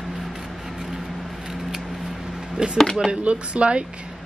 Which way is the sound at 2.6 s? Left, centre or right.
Right.